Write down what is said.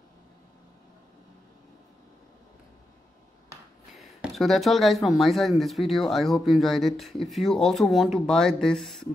So that's all guys from my side in this video. I hope you enjoyed it. If you also want to buy this